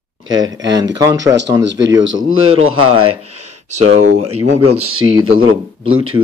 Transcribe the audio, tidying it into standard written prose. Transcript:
Okay, and the contrast on this video is a little high, so you won't be able to see the little Bluetooth.